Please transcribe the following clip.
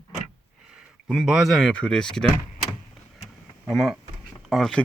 Bunu bazen yapıyordu eskiden. Ama artık.